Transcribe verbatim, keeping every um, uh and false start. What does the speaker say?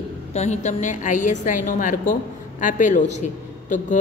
તો અહીં તમને આઈએસઆઈનો માર્કો આપેલો છે. તો.